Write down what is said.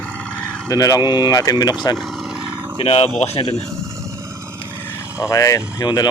Doon na lang natin binuksan. Pinabukas niya doon. O kaya yan, yung dalawang